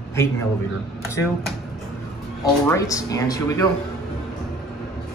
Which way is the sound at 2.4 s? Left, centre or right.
Centre.